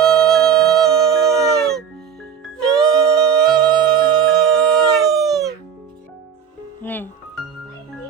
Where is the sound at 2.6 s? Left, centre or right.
Centre.